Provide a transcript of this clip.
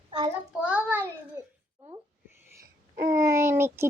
அதெல்லாம் போவாது. இன்னைக்கு.